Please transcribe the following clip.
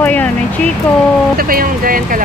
Ayan, may Chico. Ito pa yung giant.